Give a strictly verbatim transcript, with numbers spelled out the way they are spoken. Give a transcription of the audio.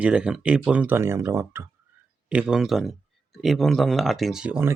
যে দেখেন এই পর্যন্ত আনি আমরা মাপটা, এই পর্যন্ত আনি, এই পর্যন্ত আনলে আট ইঞ্চি অনেক।